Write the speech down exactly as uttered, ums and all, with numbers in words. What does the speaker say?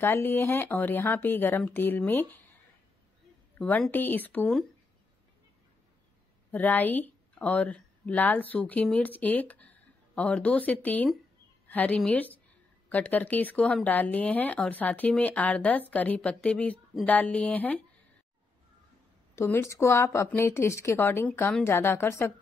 निकाल लिए हैं और यहाँ पे गरम तेल में वन टीस्पून राई और लाल सूखी मिर्च एक और दो से तीन हरी मिर्च कट करके इसको हम डाल लिए हैं और साथ ही में आठ दस करी पत्ते भी डाल लिए हैं। तो मिर्च को आप अपने टेस्ट के अकॉर्डिंग कम ज़्यादा कर सकते।